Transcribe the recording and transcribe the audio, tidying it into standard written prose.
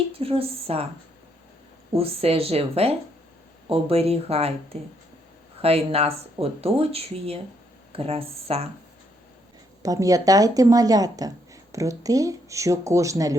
Роса. Усе живе оберігайте, хай нас оточує краса. Пам'ятайте, малята, про те, що кожна